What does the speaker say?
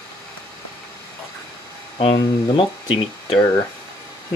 On the multimeter.